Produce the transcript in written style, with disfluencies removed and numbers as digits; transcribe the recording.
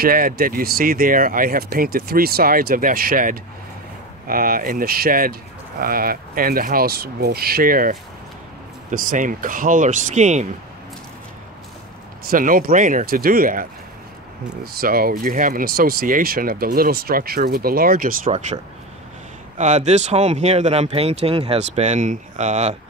Shed that you see there, I have painted three sides of that shed. And the shed and the house will share the same color scheme. It's a no-brainer to do that. So you have an association of the little structure with the larger structure. This home here that I'm painting has been